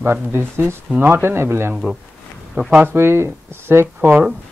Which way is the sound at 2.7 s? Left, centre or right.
Right.